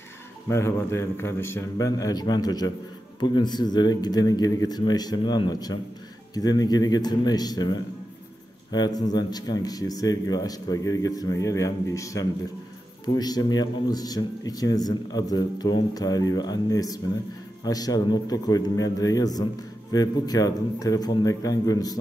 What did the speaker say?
Merhaba değerli kardeşlerim, ben Ercüment Hoca. Bugün sizlere gideni geri getirme işlemini anlatacağım. Gideni geri getirme işlemi, hayatınızdan çıkan kişiyi sevgi ve aşkla geri getirmeye yarayan bir işlemdir. Bu işlemi yapmamız için ikinizin adı, doğum tarihi ve anne ismini aşağıda nokta koyduğum yerlere yazın ve bu kağıdın telefonun ekran görüntüsünü